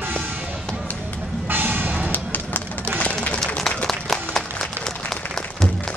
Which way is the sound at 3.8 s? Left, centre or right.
Centre.